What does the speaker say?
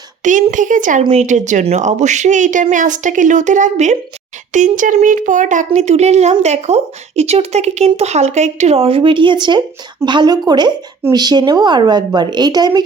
3 থেকে 4 মিনিটের জন্য। অবশ্যই এই টাইমে আঁচটাকে লোতে রাখবে। 3-4 মিনিট পর ঢাকনি তুলে নিলাম। দেখো, ইঁচড় থেকে কিন্তু হালকা একটু রস বেরিয়েছে। ভালো করে মিশিয়ে নেবো আরও একবার। এই টাইমে।